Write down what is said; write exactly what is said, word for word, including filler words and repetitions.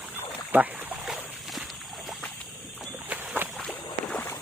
ไป